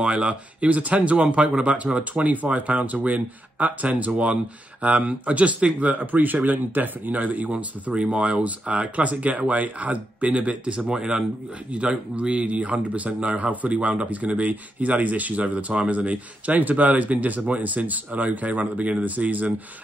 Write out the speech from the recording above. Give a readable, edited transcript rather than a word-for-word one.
Miler. He was a 10 to 1 poke when I backed him up, a £25 to win at 10 to 1. I just think that, appreciate we don't definitely know that he wants the 3 miles. Classic Getaway has been a bit disappointing, and you don't really 100% know how fully wound up he's going to be. He's had his issues over the time, hasn't he? James de Berlay's been disappointing since an okay run at the beginning of the season.